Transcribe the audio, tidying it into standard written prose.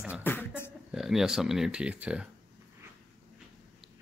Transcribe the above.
Yeah, and you have something in your teeth too.